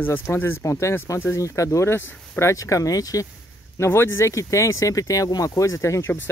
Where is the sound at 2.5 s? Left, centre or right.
Left.